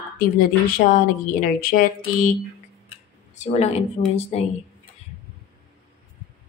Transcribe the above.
Active na din siya, naging energetic. Kasi walang influence na eh.